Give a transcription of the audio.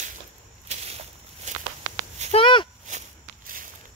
Ah!